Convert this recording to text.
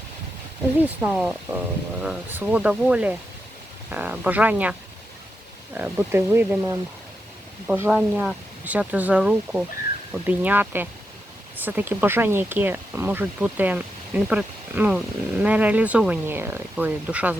Звісно, свобода волі, бажання бути видимим, бажання взяти за руку, обійняти. Це такі бажання, які можуть бути ну, не реалізовані, коли душа.